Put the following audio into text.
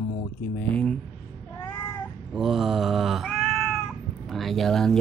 Mau Cimeng. Wah, nah jalan.